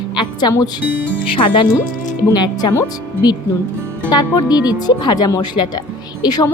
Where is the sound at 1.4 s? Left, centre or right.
Left.